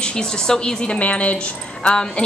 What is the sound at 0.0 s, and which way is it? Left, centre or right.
A woman's voice, centre.